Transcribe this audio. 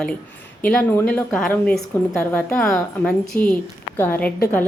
ఇలా నూనెలో కారం వేసుకున్న తర్వాత మంచి రెడ్ కలర్.